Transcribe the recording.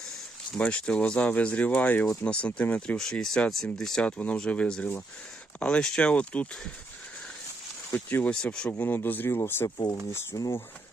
Бачите, лоза визріває, от на сантиметрів 60-70 вона вже визріла. Але ще от тут хотілося б, щоб воно дозріло все повністю. Ну,